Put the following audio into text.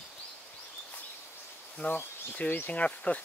の11月とし。